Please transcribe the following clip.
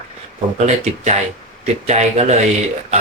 ผมก็เลยติดใจก็เลย